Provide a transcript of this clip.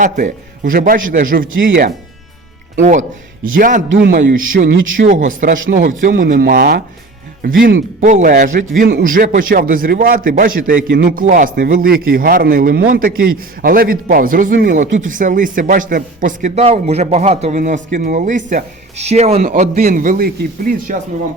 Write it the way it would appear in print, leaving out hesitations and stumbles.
Вже бачите, жовтіє. От, я думаю, що нічого страшного в цьому нема. Він полежить, він уже почав дозрівати. Бачите, який ну класний, великий, гарний лимон такий, але відпав. Зрозуміло, тут все листя, бачите, поскидав, вже багато воно скинуло листя. Ще он один великий плід. Зараз ми вам.